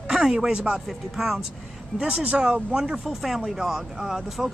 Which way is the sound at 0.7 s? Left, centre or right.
Centre.